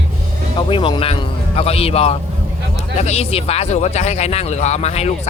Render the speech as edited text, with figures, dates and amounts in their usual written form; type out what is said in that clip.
เขาพี่หมองนั่งเอาเก้าอี้บอ แล้วเก้าอี้สีฟ้าสรุปว่าจะให้ใครนั่งหรือเขาเอามาให้ลูกสาว